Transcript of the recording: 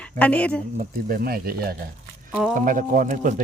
อันนี้ มันติดใบไม้จะเอียกอะ อ๋อ สมัยแต่ก่อนนี่เปิ้นไป